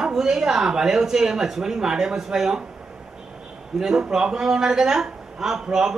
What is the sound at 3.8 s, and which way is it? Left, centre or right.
Speech, centre.